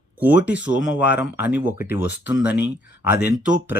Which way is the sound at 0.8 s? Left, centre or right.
Left.